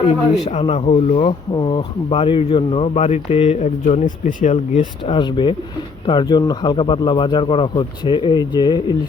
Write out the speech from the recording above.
ইলিশ আনা হলো বাড়ির জন্য। বাড়িতে একজন স্পেশাল গেস্ট আসবে, তার জন্য হালকা পাতলা বাজার করা হচ্ছে। এই যে ইলিশ।